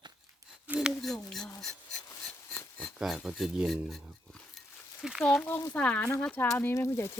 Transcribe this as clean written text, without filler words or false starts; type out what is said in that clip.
ไม่ได้ลงนะคะ อากาศก็จะเย็นนะครับผม 12 องศานะคะ เช้านี้แม่ผู้ใหญ่